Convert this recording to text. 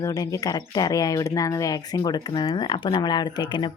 എനിക്ക് കറക്റ്റ് അറിയാം എവിടുന്നാണ് വാക്സിൻ കൊടുക്കുന്നതെന്ന്. അപ്പോൾ നമ്മൾ അവിടത്തേക്ക് തന്നെ.